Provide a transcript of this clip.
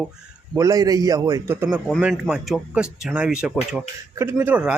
બોલાઈ રહ્યા હોય તો તમે કોમેન્ટમાં ચોક્કસ જણાવી શકો છો. ખેડૂત મિત્રો.